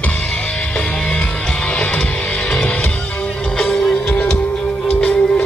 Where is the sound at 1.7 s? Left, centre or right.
Left.